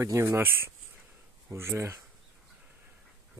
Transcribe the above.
Сьогодні в нас вже